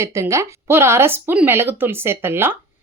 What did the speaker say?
சேர்த்துங்க. இப்போ ஒரு அரை ஸ்பூன் மிளகுத்தூள் சேர்த்துடலாம்.